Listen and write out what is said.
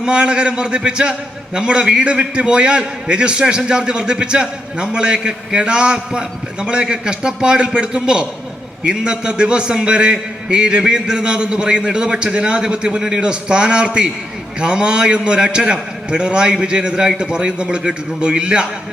നിർമ്മാണകരം വർദ്ധിപ്പിച്ച്, നമ്മുടെ വീട് വിറ്റ് പോയാൽ രജിസ്ട്രേഷൻ ചാർജ് വർദ്ധിപ്പിച്ച് നമ്മളെയൊക്കെ കഷ്ടപ്പാടിൽപ്പെടുത്തുമ്പോ ഇന്നത്തെ ദിവസം വരെ ഈ രവീന്ദ്രനാഥ് എന്ന് പറയുന്ന ഇടതുപക്ഷ ജനാധിപത്യ മുന്നണിയുടെ സ്ഥാനാർത്ഥി കമ എന്നൊരക്ഷരം പിണറായി വിജയനെതിരായിട്ട് പറയുന്നത് നമ്മൾ കേട്ടിട്ടുണ്ടോ? ഇല്ല.